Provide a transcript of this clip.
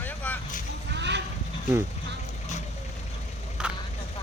อืม